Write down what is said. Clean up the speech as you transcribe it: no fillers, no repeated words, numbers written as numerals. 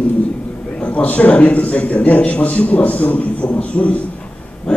Com as ferramentas da internet, uma circulação de informações, né?